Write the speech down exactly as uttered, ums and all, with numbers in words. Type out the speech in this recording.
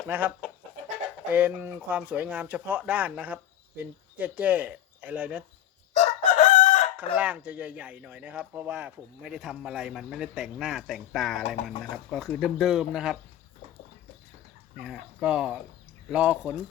นะครับ เป็นความสวยงามเฉพาะด้านนะครับ เป็นแจ้ๆอะไรนะ ข้างล่างจะใหญ่ๆหน่อยนะครับ เพราะว่าผมไม่ได้ทำอะไรมันไม่ได้แต่งหน้าแต่งตาอะไรมันนะครับ ก็คือเดิมๆนะครับ เนี่ยฮะก็ รอขน